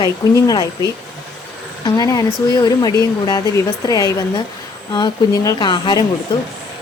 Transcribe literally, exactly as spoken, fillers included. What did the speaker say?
കുഞ്ഞുങ്ങളായിപ്പോയി. അങ്ങനെ അനസൂയ ഒരു മടിയും കൂടാതെ വിവസ്ത്രയായി വന്ന് ആ കുഞ്ഞുങ്ങൾക്ക് ആഹാരം കൊടുത്തു.